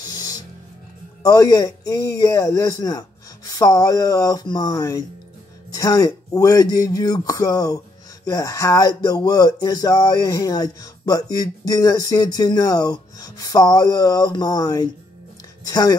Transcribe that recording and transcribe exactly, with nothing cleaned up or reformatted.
Oh yeah, yeah, listen up. Father of mine, tell me, where did you go? You had the world inside your hands, but you didn't seem to know. Father of mine, tell me.